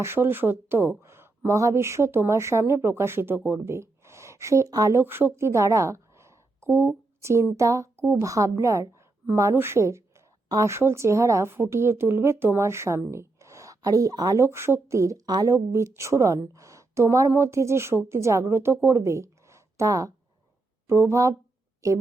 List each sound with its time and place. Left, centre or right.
0.0 s speech: right
4.7 s speech: right
4.9 s a woman's voice: right
8.0 s speech: right
8.3 s a woman's voice: right
13.1 s a sound: right
14.4 s speech: right